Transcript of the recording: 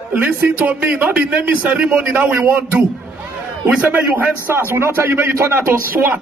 Listen to me, not the naming ceremony that we want to do. We say, may you hand SARS, we not tell you, may you turn out to SWAT.